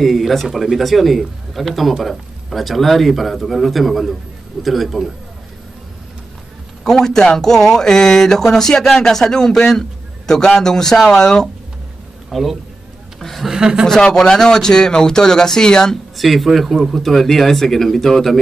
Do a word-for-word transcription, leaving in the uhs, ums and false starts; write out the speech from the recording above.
Y gracias por la invitación y acá estamos para, para charlar y para tocar unos temas cuando usted lo disponga. ¿Cómo están? ¿Cómo? Eh, los conocí acá en Casa Lumpen, tocando un sábado. ¿Aló? Un sábado por la noche, me gustó lo que hacían. Sí, fue justo el día ese que nos invitó también.